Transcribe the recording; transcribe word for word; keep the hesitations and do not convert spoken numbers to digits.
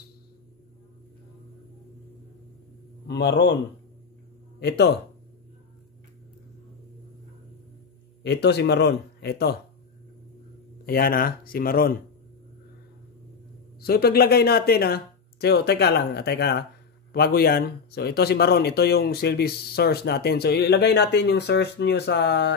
Maroon. Ito. Ito si Maroon. Ito. Ayan ha, si Maroon. So, ipaglagay natin ha. So, teka lang, teka. Bago yan. So, ito si Maroon. Ito yung service source natin. So, ilagay natin yung source nyo sa